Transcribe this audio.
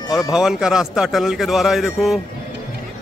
और भवन का रास्ता टनल के द्वारा, ये देखो।